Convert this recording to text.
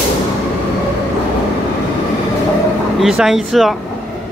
1314哦。